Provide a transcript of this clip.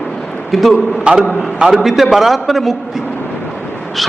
কিন্তু আরবিতে বারাত মানে মুক্তি।